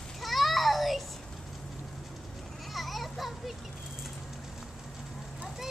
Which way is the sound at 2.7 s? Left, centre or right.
Centre.